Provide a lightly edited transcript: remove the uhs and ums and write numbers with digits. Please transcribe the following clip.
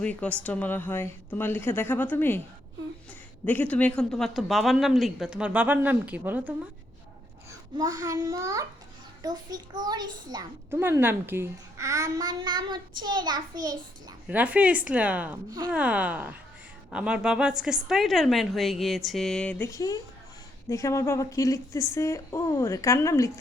খুবই কষ্ট মনে হয়। তোমার লিখে দেখাবা তুমি? দেখি তুমি এখন তোমার তো বাবার নাম লিখবা। তোমার বাবার নাম কি বলো তোমার? মোহাম্মদ রফিকুল ইসলাম। তোমার নাম কি? আমার নাম হচ্ছে রাফিয়া ইসলাম। রাফি ইসলাম, বাহ! আমার বাবা আজকে স্পাইডারম্যান হয়ে গিয়েছে। দেখি দেখি আমার বাবা কি লিখতেছে। ও, কার নাম লিখতে?